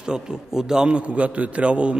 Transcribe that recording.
Защото отдавна, когато е трябвало.